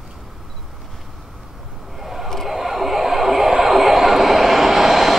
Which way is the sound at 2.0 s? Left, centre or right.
Centre.